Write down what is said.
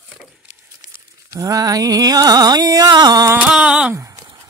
哎呀呀！